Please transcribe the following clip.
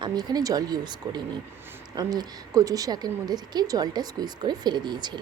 আমি এখানে জল ইউজ করিনি, আমি কচুর শাকের মধ্যে থেকে জলটা স্কুইজ করে ফেলে দিয়েছিলাম।